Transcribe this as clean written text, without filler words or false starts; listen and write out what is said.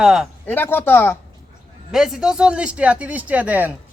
এটা কত? বেশি তো 40 টাকা, 30 টাকা দেন।